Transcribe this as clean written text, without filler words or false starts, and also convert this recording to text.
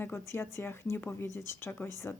Negocjacjach nie powiedzieć czegoś za.